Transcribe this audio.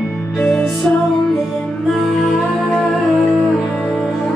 It's only mine.